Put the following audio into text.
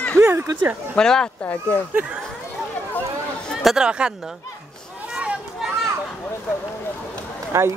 Mira, escucha. Bueno, basta, ¿qué? Está trabajando. Ay.